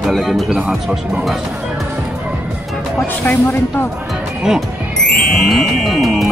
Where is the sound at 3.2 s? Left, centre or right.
Left.